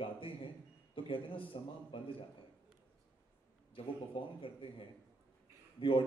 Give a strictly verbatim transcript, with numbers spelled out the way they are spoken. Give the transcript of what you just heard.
गाते हैं तो कहते हैं ना, समा बंध जाता है। जब वो परफॉर्म करते हैं, द।